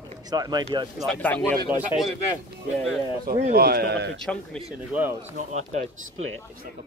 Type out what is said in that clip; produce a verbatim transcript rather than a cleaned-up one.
It's like maybe like, like bang the other guy's head. Yeah, yeah. Really? It's got like a chunk missing as well. It's not like a split. It's like a